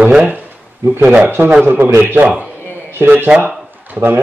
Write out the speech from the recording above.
5회, 6회가 천상설법이라 했죠? 7회차, 그 다음에.